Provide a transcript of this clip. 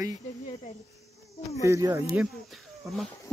Area है ये। और मैं।